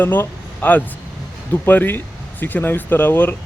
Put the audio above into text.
मित्रांनो, आज दुपारी शिक्षण स्तरावर.